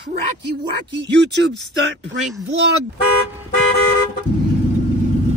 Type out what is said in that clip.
Cracky wacky YouTube stunt prank vlog.